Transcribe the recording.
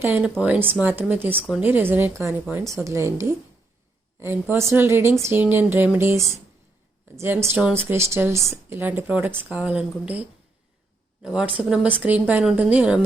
అయిన పాయింట్స్ మాత్రమే తీసుకోండి, రెజొనేట్ కాని పాయింట్స్ వదిలేయండి. And personal readings, reunion remedies, gem stones, crystals ఇలాంటి ప్రోడక్ట్స్ కావాలనుకుంటే నా WhatsApp number screen పైన ఉంటుంది. ఆ.